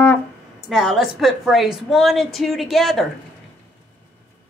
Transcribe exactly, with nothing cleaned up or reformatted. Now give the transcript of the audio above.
Now let's put phrase one and two together.